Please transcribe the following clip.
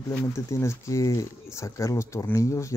Simplemente tienes que sacar los tornillos.